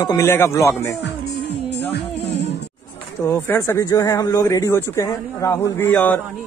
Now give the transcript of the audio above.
को मिलेगा व्लॉग में। तो फ्रेंड्स अभी जो है हम लोग रेडी हो चुके हैं, राहुल भी और।